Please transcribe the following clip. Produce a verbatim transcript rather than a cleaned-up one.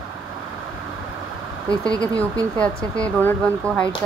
तो इस तरीके से यूपिन से अच्छे से डोनट बन को हाइड कर।